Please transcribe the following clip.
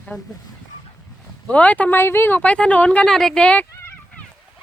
เฮ้ยทำไมวิ่งออกไปถนนกันนะเด็กๆ